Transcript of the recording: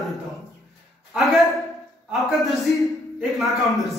देता हूं। अगर आपका दर्जी एक नाकाम दर्जी।